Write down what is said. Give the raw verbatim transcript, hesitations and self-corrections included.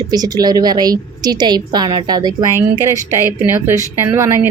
പ്പിച്ചിട്ടുള്ള ഒരു വെറൈറ്റി ടൈപ്പാണ് കേട്ടോ. അതെനിക്ക് ഭയങ്കര ഇഷ്ടമായി. പിന്നെ കൃഷ്ണൻ എന്ന് പറഞ്ഞു കഴിഞ്ഞാൽ.